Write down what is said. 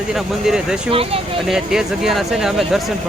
મંદિરે જઈશું અને તે જગ્યાના છે ને અમે દર્શન પણ.